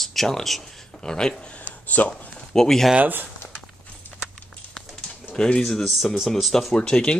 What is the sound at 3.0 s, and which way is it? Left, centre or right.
Speech, right.